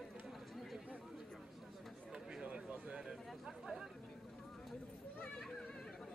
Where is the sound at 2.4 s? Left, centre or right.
Right.